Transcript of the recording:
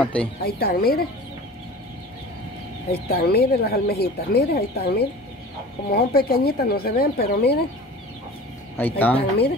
Ahí están, miren. Ahí están, miren las almejitas, miren, ahí están, miren. Como son pequeñitas no se ven, pero miren. Ahí están. Ahí están, miren.